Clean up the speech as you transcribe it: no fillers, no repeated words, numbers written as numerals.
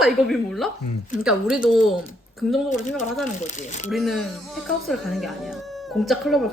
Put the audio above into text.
이거 밈 몰라? 응. 그러니까 우리도 긍정적으로 생각을 하자는 거지. 우리는 테크 하우스를 가는 게 아니야. 공짜 클럽을.